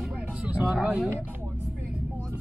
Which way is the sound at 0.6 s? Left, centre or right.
Centre.